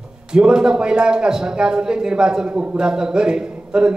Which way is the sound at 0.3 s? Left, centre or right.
Right.